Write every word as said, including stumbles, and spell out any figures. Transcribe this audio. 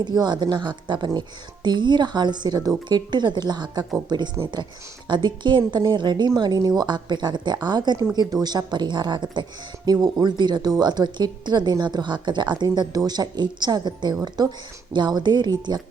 ಇದೆಯೋ ಅದನ್ನು ಹಾಕ್ತಾ ಬನ್ನಿ. ತೀರ ಹಳಸಿರೋದು, ಕೆಟ್ಟಿರೋದೆಲ್ಲ ಹಾಕಕ್ಕೆ ಹೋಗ್ಬೇಡಿ ಸ್ನೇಹಿತರೆ. ಅದಕ್ಕೆ ಅಂತಲೇ ರೆಡಿ ಮಾಡಿ ನೀವು ಹಾಕಬೇಕಾಗತ್ತೆ. ಆಗ ನಿಮಗೆ ದೋಷ ಪರಿಹಾರ ಆಗುತ್ತೆ. ನೀವು ಉಳಿದಿರೋದು ಅಥವಾ ಕೆಟ್ಟಿರೋದೇನಾದರೂ ಹಾಕಿದ್ರೆ ಅದರಿಂದ ದೋಷ ಹೆಚ್ಚಾಗುತ್ತೆ ಹೊರತು ಯಾವುದೇ ರೀತಿಯ.